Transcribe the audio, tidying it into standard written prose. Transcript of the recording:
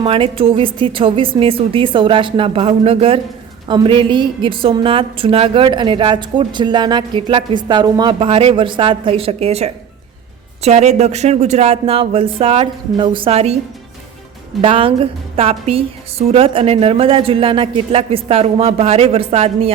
પ્રમાણે 24થી 26 મે સુધી સૌરાષ્ટ્રના ભાવનગર, અમરેલી, ગીર સોમનાથ, જૂનાગઢ અને રાજકોટ જિલ્લાના કેટલાક વિસ્તારોમાં ભારે વરસાદ થઈ શકે છે. જ્યારે દક્ષિણ ગુજરાતના વલસાડ, નવસારી, ડાંગ, તાપી, સુરત અને નર્મદા જિલ્લાના કેટલાક વિસ્તારોમાં ભારે વરસાદની.